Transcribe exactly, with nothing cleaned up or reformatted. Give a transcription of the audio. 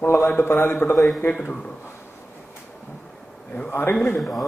ഉള്ളതായിട്ട് പരാതിപ്പെട്ടതായി കേട്ടിട്ടുണ്ടോ? ആരെങ്കിലും കേട്ടോ?